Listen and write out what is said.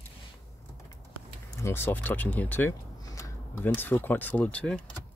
More soft touch in here too. Vents feel quite solid too.